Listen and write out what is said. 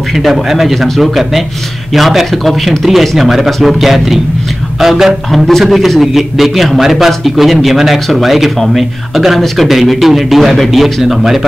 Coefficient है वो m है, जैसे हम स्लोप कहते हैं। यहाँ पे x का कोएफिशिएंट 3 है, इसलिए हमारे पास स्लोप क्या है 3। अगर हम दूसरे तरीके से देखें, हमारे पास equation given x और y के फॉर्म में, अगर हम इसका डेरिवेटिव लें dy by dx लें तो हमारे पास।